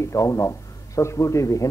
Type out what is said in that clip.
Ovenom. Så smuttede vi hen.